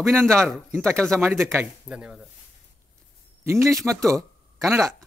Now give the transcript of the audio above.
ಅಭಿನಂದನಾರ್ಹರು ಇಂಥ ಕೆಲಸ ಮಾಡಿದ್ದಕ್ಕಾಗಿ. ಧನ್ಯವಾದ. ಇಂಗ್ಲೀಷ್ ಮತ್ತು ಕನ್ನಡ.